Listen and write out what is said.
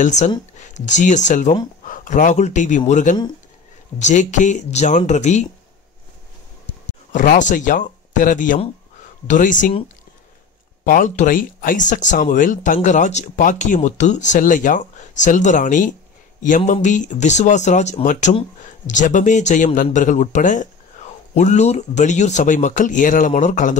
Nelson, GS Selvam, ராகுல் TV Murugan, JK John Ravi, Rasaiah, Thiraviyam, Duraisingh, Paldurai, Isaac Samuel, Thangaraj, Bakkiyamuthu, Chellaiah, Selvarani, MMV Visuvasaraj மற்றும் ஜெபமே ஜெயம் நண்பர்கள் உட்பட உள்ளூர் வெளியூர் சபை மக்கள் ஏராளமானோர் கலந்து.